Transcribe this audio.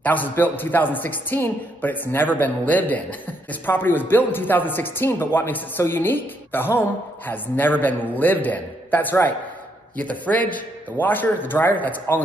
The house was built in 2016, but it's never been lived in. This property was built in 2016, but what makes it so unique? The home has never been lived in. That's right. You get the fridge, the washer, the dryer, that's all.